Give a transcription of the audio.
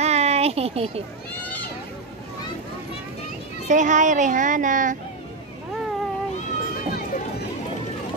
Hi. Say hi, Rehana. Hi.